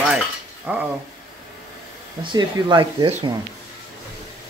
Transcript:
Right. Uh-oh. Let's see if you like this one.